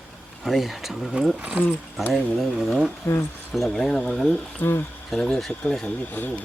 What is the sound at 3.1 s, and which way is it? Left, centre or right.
Speech, left.